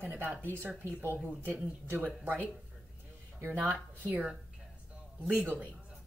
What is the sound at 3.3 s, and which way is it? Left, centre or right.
Speech, right.